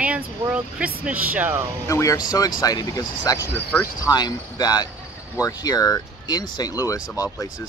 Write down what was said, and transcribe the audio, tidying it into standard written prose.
Transworld Christmas Show. And we are so excited because it's actually the first time that we're here in St. Louis, of all places.